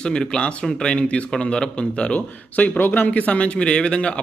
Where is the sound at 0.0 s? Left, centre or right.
Centre.